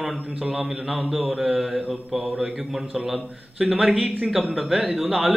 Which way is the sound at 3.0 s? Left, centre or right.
Centre.